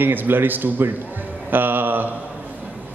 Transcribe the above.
It's bloody stupid.